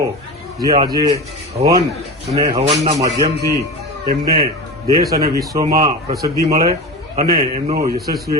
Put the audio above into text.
જે આજે હવન અને હવનના માધ્યમથી એમને દેશ અને વિશ્વમાં પ્રસિદ્ધિ મળે અને એમનો યશસ્વી.